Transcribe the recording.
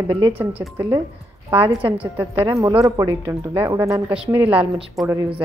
ಬೆಲ್ಲಿಯ ಚಮಚത്തിൽ ಪಾದಿ ಚಮಚತ್ತರ ಮೊಲೋರ ಪೊಡಿ ಇಟ್ಟುಂಟುಲೆ. ಉಡ ನಾನು Kashmiri Lal ಮಿರ್ಚ್ powder use.